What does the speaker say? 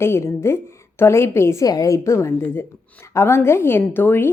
இருந்து தொலைபேசி அழைப்பு வந்தது. அவங்க என் தோழி.